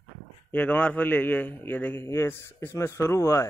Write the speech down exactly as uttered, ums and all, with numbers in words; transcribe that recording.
ये गंवार फली है, ये ये देखिए, ये इसमें शुरू हुआ है।